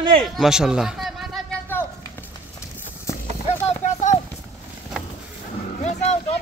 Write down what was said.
মাশাআল্লাহ।